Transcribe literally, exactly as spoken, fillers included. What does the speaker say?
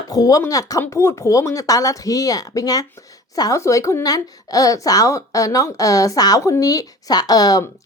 ผัวมึงอะคำพูดผัวมึงอะตาละทีอะเป็นไงสาวสวยคนนั้นเออสาวเออน้องเออสาวคนนี้สาเออ